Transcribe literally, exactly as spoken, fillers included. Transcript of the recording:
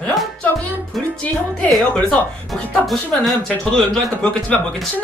전형적인 브릿지 형태예요. 그래서 뭐 기타 보시면은 제 저도 연주할 때 보였겠지만 뭐 이렇게 치는